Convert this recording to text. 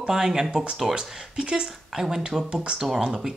Buying and bookstores, because I went to a bookstore on the weekend.